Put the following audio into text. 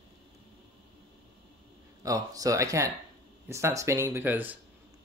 Oh, so I can't, it's not spinning because